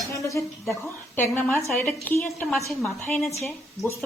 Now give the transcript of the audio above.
হচ্ছে দেখো ট্যাংরা মাছ, আর এটা কি একটা মাছের মাথা এনেছে বুঝতে।